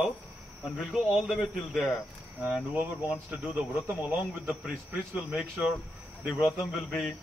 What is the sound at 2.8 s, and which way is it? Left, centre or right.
Speech, right.